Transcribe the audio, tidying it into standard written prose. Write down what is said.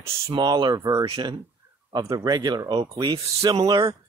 Smaller version of the regular Oakleaf, similar.